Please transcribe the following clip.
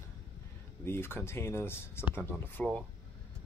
Leave containers sometimes on the floor.